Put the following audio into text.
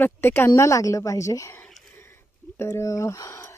प्रत्येकांना लागलं पाहिजे. तर.